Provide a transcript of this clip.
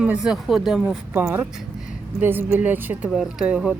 Ми заходимо в парк десь біля 4-ї години.